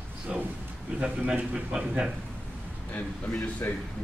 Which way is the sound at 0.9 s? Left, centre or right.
Right.